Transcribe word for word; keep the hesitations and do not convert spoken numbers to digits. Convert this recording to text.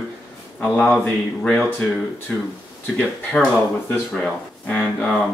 Allow the rail to, to, to get parallel with this rail. And um,